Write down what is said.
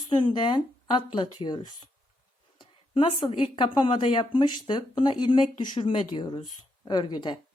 Üstünden atlatıyoruz. Nasıl ilk kapamada yapmıştık, buna ilmek düşürme diyoruz örgüde.